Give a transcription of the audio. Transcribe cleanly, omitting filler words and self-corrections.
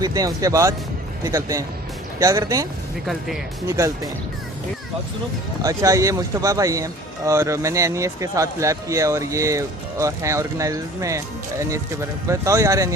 पीते हैं, उसके बाद निकलते हैं। क्या करते हैं? निकलते हैं। निकलते हैं। अच्छा, ये मुश्तबा भाई हैं और मैंने NES के साथ कोलैब किया है और ये हैं ऑर्गेनाइजर्स में NES के बारे में बताओ यार।